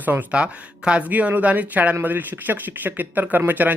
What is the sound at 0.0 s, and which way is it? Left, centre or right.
Speech, right.